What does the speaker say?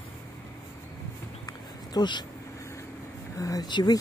Тож, чи ви